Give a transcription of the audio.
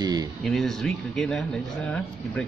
If it is weak again, like this, you break.